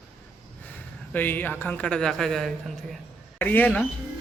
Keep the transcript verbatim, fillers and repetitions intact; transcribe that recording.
ওই আকাঙ্ক্ষাটা দেখা যায় এখান থেকে। দাঁড়িয়ে না।